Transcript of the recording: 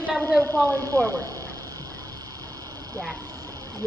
That without falling forward. Yes.